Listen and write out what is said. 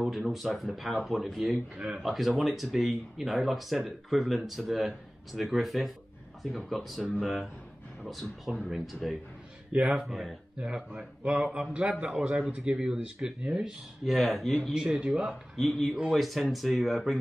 And also from the power point of view, because I want it to be, you know, like I said, equivalent to the Griffith. I think I've got some pondering to do. You have, mate. Yeah. You have, mate. Well, I'm glad that I was able to give you all this good news. Yeah, you cheered you up. You always tend to bring